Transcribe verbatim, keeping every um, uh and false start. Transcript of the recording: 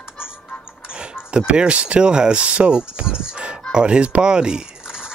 The bear still has soap on his body.